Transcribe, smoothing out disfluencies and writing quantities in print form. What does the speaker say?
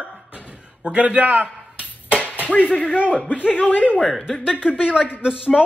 We're gonna die. Where do you think you're going? We can't go anywhere. There could be like the smallest.